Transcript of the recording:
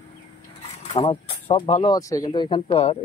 আমার সব ভালো আছে, কিন্তু এখানকার।